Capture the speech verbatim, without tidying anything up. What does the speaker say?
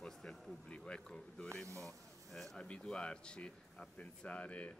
Posti al pubblico. Ecco, dovremmo eh, abituarci a pensare.